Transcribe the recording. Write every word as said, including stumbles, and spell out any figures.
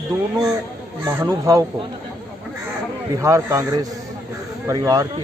दोनों महानुभाव को बिहार कांग्रेस परिवार की।